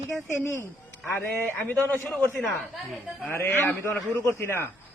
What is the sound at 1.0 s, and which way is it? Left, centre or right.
A man's voice, left.